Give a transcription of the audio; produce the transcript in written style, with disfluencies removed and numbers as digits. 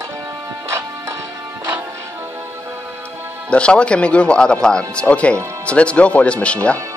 The shower can make room for other plants. Okay, so let's go for this mission, yeah?